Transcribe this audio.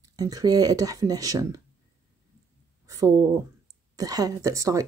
and create a definition for the hair that's like